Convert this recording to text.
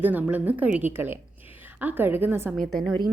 ഇത് നമ്മളൊന്ന് കഴുകിക്കളയാം. ആ കഴുകുന്ന സമയത്ത് തന്നെ ഒരു